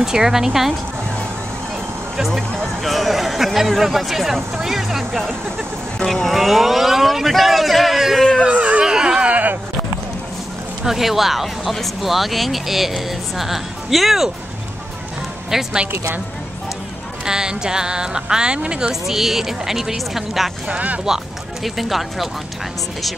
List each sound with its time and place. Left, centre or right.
0.0 s speech: centre
2.1 s speech: centre
8.4 s a sound: right
10.8 s speech: centre
15.5 s speech: centre
17.2 s speech: centre
20.6 s speech: right
21.6 s speech: centre